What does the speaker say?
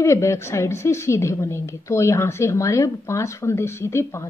Way back side से सीधे बनेंगे। तो यहाँ से हमारे अब 5 फंदे सीधे, 5।